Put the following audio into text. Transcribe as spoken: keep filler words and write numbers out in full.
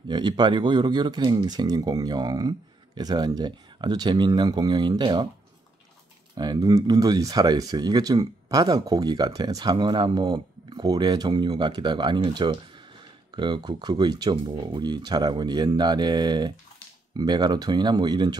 이빨이고 요렇게 요렇게 생긴 공룡. 그래서 이제 아주 재미있는 공룡인데요. 예, 눈, 눈도 살아있어요. 이게 좀 바다 고기 같아요. 상어나 뭐 고래 종류 같기도 하고, 아니면 저 그, 그, 그거 있죠. 뭐 우리 잘 알고 있는 옛날에 메가로돈이나 뭐 이런.